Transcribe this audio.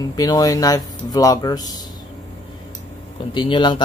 Pinoy Knife Vloggers. Continue lang.